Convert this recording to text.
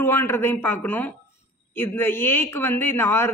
ட்ரூவான்றதையும் பார்க்கணும். இந்த ஏக்கு வந்து இந்த ஆர்.